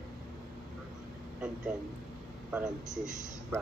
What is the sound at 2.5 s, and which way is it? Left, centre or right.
A man's voice, centre.